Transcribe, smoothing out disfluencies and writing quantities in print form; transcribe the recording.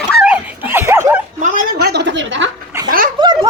মামা এবার ঘরে দরজা দেবে, দাঁড়া দাঁড়া।